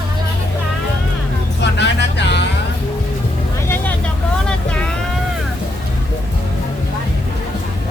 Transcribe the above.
ก่อนได้นะจ๊ะ ใหญ่ๆจัมโบ้ละจ้า